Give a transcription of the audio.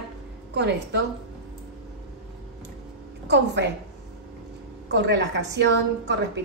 Con esto, con fe, con relajación, con respiración.